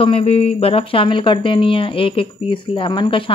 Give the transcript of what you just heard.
में भी बर्फ़ शामिल कर देनी है, एक एक पीस लेमन का।